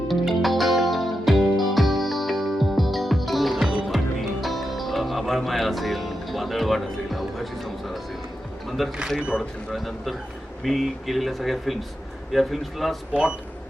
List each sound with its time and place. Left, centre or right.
0.1 s music: centre
8.8 s speech: centre